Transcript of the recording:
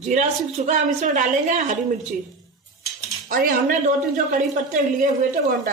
जीरा सिक चुका, हम इसमें डालेंगे हरी मिर्ची और ये हमने 2-3 जो कड़ी पत्ते लिए हुए थे वो हम।